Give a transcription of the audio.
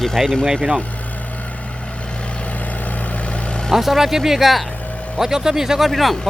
ขี่ไถนี่เมื่อยพี่น้อง เอาสำหรับคลิปนี้ก็ขอจบสักนี้สักก่อนพี่น้อง